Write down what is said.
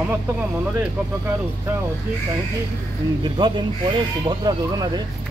ସମସ୍ତଙ୍କ ମନରେ ଏକ ପ୍ରକାର ଉତ୍ସାହ ଅଛି, କାହିଁକି ଦୀର୍ଘ ଦିନ ପରେ ସୁଭଦ୍ରା ଯୋଜନାରେ।